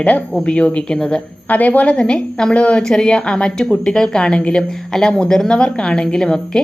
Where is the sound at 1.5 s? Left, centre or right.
Left.